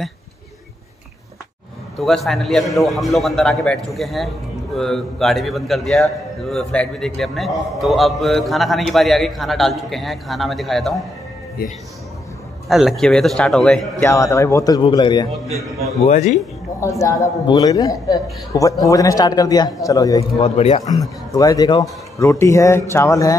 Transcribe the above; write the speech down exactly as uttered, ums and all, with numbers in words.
तो बस फाइनली अभी लोग हम लोग अंदर आके बैठ चुके हैं, गाड़ी भी बंद कर दिया, फ्लाइट भी देख लिया अपने। तो अब खाना खाने की बारी आ गई, खाना डाल चुके हैं। खाना मैं दिखा देता हूँ। ये अरे लक्की भैया तो स्टार्ट हो गए, क्या बात है भाई, बहुत तेज भूख लग रही है। बुआ जी बहुत ज़्यादा भूख लग रही है, फूफा जी ने स्टार्ट कर दिया। चलो भाई बहुत बढ़िया। तो गाइस देखो रोटी है, चावल है।